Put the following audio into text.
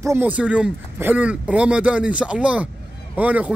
Promotion اليوم بحلول رمضان ان شاء الله. أنا.